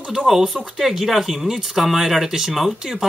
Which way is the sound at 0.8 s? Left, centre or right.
Centre.